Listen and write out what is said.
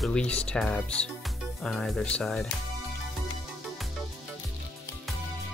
release tabs on either side.